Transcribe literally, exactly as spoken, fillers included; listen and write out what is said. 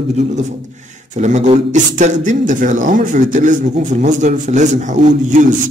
بدون إضافات. فلما أقول استخدم ده فعل أمر، فبالتالي لازم يكون في المصدر، فلازم هقول use.